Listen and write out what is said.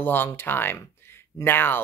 Long time. Now.